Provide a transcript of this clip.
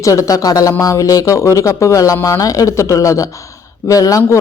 ചെടുത്ത കടലമാവിലേക്ക് 1 cup വെള്ളമാണ് എടുത്തിട്ടുള്ളത്. വെള്ളം.